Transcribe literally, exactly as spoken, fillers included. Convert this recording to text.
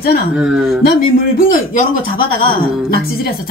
있잖아. 음. 나 민물붕어 이런 거 잡아다가 음. 낚시질해서.